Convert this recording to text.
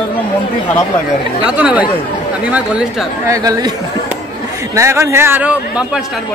মনটি খারাপ লাগে আর কি। লাগতো না ভাই, আমি আমার গল্লি স্টার। হ্যাঁ, গল্লি। না, এখন হ্যাঁ, আরো বাম্পার স্টার।